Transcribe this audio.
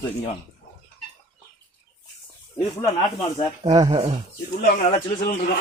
இங்கே வாங்க. இது ஃபுல்லாக நாட்டு மாடு சார். இது உள்ள வாங்க, நல்லா சிலு சிலுன்னு இருக்கும்.